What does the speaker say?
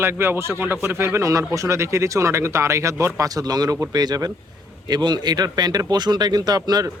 লাগবে অবশ্যই কন্ট্যাক্ট করে ফেলবেন। ওনার পোর্শনটা দেখিয়ে দিচ্ছি, ওনাটা কিন্তু 2.5 হাত বর 5 হাত লংয়ের উপর পেয়ে যাবেন। এবং এটার প্যান্টের পোর্শনটা কিন্তু আপনার